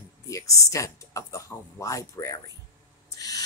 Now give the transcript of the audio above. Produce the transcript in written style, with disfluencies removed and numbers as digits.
The extent of the home library.